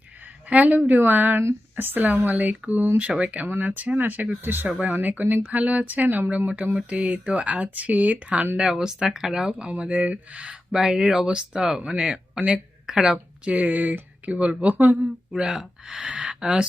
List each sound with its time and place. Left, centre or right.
0.5 s speech: right
0.9 s speech: right
3.1 s speech: right
3.4 s speech: right
4.8 s speech: right
8.5 s speech: centre
10.7 s speech: centre
13.5 s speech: right
14.7 s speech: right
15.4 s speech: centre